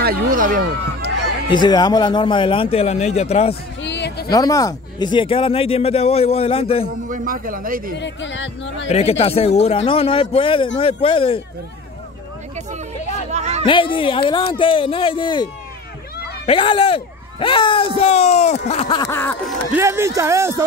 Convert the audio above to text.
Ayuda, viejo. Y si dejamos la Norma adelante y a la Neidy atrás. Sí, es que Norma, y si queda la Neidy en vez de vos y vos adelante. ¿Cómo ves más que la Neidy? Pero es que la Norma. Pero es que está segura. No, no se puede, no se puede. Es que si bajan. Neidy, adelante, Neidy. ¡Pégale! ¡Eso! Bien, bicha, eso.